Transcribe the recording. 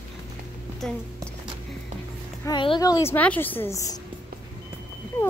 Dun. Alright, look at all these mattresses.